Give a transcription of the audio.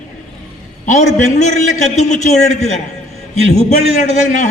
ಅವರು ಬೆಂಗಳೂರಲ್ಲೇ ಕದ್ದು ಮುಚ್ಚಿ ಓಡಾಡ್ತಿದ್ದಾರೆ. ಇಲ್ಲಿ ಹುಬ್ಬಳ್ಳಿ ಧಾರವಾಡದಾಗ ನಾವು.